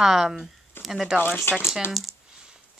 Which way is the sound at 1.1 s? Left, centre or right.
Left.